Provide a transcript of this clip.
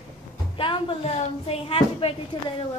Down below saying happy birthday to Little.